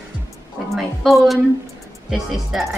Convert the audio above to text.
With my phone. This is the